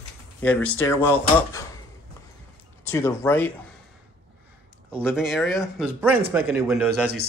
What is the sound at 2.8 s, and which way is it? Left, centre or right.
Speech, centre.